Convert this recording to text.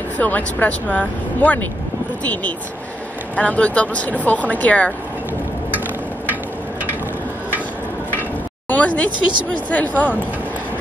Ik film expres mijn morning routine niet. En dan doe ik dat misschien de volgende keer. Jongens, niet fietsen met de telefoon.